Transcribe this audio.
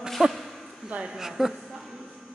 But